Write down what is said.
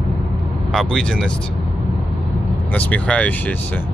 Обыденность, насмехающаяся.